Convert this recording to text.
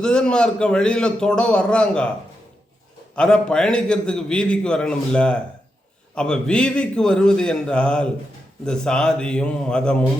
மார்க்க வழியில் தொட வர்றாங்க. ஆனால் பயணிக்கிறதுக்கு வீதிக்கு வரணும்ல. அப்போ வீதிக்கு வருவது என்றால் இந்த சாதியும் மதமும்.